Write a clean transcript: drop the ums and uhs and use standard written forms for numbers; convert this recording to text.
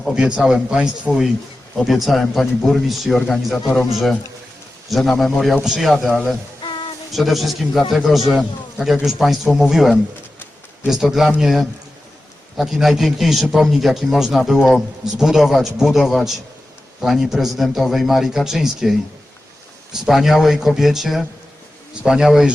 Obiecałem Państwu i obiecałem Pani Burmistrz i organizatorom, że na memoriał przyjadę, ale przede wszystkim dlatego, że tak jak już Państwu mówiłem, jest to dla mnie taki najpiękniejszy pomnik, jaki można było zbudować, budować pani prezydentowej Marii Kaczyńskiej. Wspaniałej kobiecie, wspaniałej.